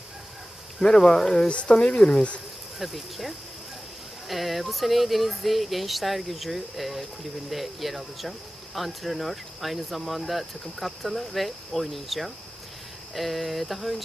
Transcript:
Merhaba, sizi tanıyabilir miyiz? Tabii ki. Bu sene Denizli Gençler Gücü Kulübü'nde yer alacağım. Antrenör, aynı zamanda takım kaptanı ve oynayacağım. Daha önce